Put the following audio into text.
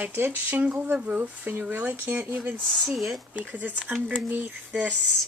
I did shingle the roof, and you really can't even see it because it's underneath this.